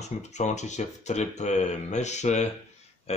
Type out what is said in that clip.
Musimy tu przełączyć się w tryb myszy.